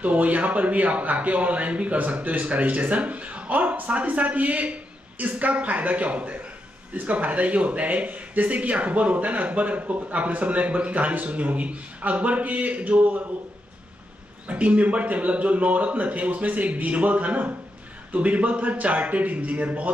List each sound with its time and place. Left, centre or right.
0.0 s speech: right
14.5 s speech: right